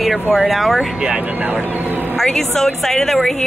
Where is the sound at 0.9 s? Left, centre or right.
Centre.